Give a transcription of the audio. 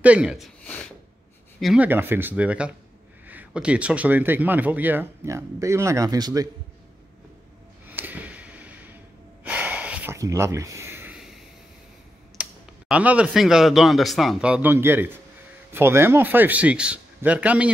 Dang it. You're not gonna finish today, the car. Okay, it's also the intake manifold, yeah, but you're not gonna finish today. Fucking lovely. Another thing that I don't understand, that I don't get it. For the M156, they're coming